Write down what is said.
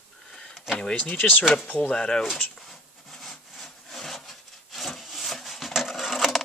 Anyways, and you just sort of pull that out.